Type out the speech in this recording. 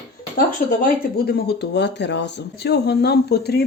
Так що давайте будемо готувати разом. Цього нам потрібно.